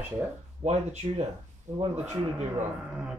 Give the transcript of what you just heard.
Why the Tudor? What did the Tudor do wrong?